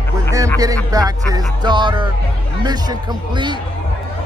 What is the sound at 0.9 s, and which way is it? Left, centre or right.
A man's voice, centre.